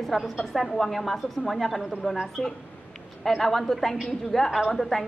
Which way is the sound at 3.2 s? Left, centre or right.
Centre.